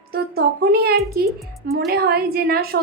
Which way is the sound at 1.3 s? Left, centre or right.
Centre.